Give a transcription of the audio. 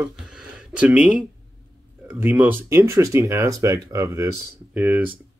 To me, the most interesting aspect of this is